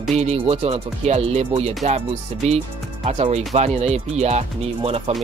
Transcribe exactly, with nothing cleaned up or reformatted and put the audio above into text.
Mbili, wote wanatokea lebo ya W C B. Hata Rayvanny na yeye pia ni mwanafamilia.